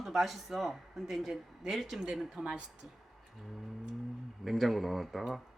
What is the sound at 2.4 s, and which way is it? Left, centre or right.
Speech, right.